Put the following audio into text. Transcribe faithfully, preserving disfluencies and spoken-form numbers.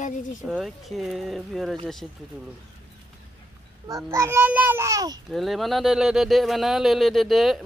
Oke, biar aja situ dulu. Bukan lele. Lele mana lele dedek mana lele dedek?